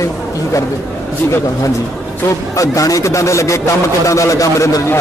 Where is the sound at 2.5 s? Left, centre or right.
Left.